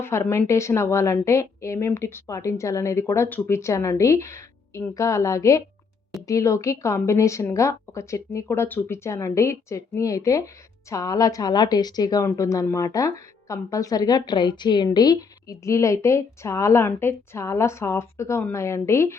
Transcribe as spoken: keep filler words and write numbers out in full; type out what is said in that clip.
Fermentation అవ్వాలంటే ఏమేం tips పాటించాలనేది కూడా చూపించానండి. ఇంకా అలాగే ఇడ్లీలోకి కాంబినేషన్గా ఒక చట్నీ కూడా చూపించానండి. చట్నీ అయితే చాలా చాలా టేస్టీగా ఉంటుందన్నమాట. కంపల్సరిగా ట్రై చేయండి. ఇడ్లీలు అయితే చాలా అంటే చాలా సాఫ్ట్గా ఉన్నాయండి.